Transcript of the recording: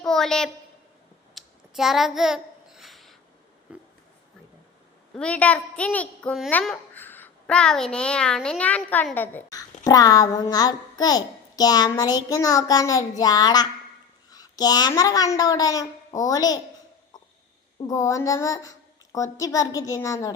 പോലെ ചിറക് വിടർത്തി നിൽക്കുന്ന പ്രാവിനെയാണ് ഞാൻ കണ്ടത്. പ്രാവുങ്ങൾക്ക് ക്യാമറയ്ക്ക് നോക്കാൻ ഒരു ജാട. ക്യാമറ കണ്ട ഉടനെ ഓല് ഗോതമ്പ് കൊത്തിപ്പെറുക്കി തിന്നാൻ തുടങ്ങി.